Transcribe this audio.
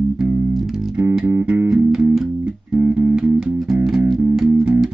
(no speech)